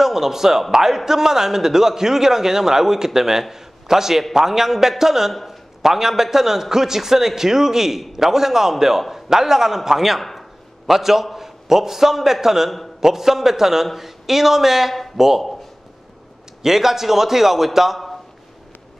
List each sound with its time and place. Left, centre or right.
0.0 s a man's voice: centre
16.6 s a man's voice: centre